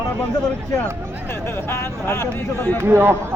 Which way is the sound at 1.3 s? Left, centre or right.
Left.